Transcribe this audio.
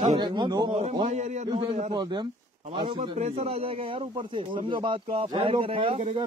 Let me know. If there's a problem, हमारे ऊपर pressure आ जाएगा यार ऊपर से, समझो बात को। आप फायर करेगा।